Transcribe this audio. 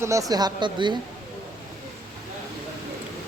চলে আসছি হাতটা ধুয়ে।